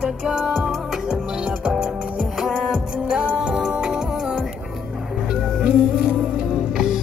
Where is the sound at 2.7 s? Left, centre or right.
Centre.